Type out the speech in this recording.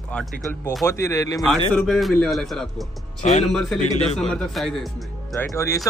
Article बहुत ही rarely मिलते हैं, 800 रुपये में मिलने वाला है सर आपको। 6 नंबर से लेके 10 नंबर तक साइज है इसमें, राइट। और ये सब।